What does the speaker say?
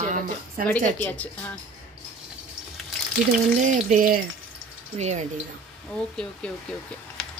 வடிகட்டியாச்சு. இது வந்து அப்படியே புரிய வேண்டியதுதான். Okay okay okay okay.